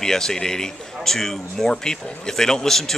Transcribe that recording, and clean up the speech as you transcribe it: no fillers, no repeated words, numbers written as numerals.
880 to more people. If they don't listen to